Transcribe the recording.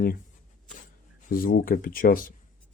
Звуки під час.